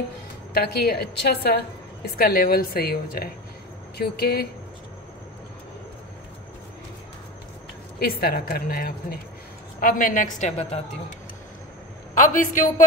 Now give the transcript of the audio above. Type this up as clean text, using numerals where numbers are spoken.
ताकि ये अच्छा सा इसका लेवल सही हो जाए, क्योंकि इस तरह करना है आपने। अब मैं नेक्स्ट स्टेप बताती हूँ। अब इसके ऊपर।